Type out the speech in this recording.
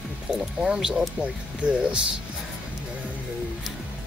Pull the arms up like this, and then move.